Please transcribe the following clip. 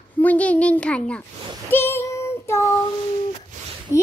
मुझे नहीं खाना। टिंग टोंग।